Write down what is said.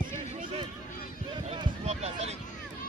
Allez, en place, allez.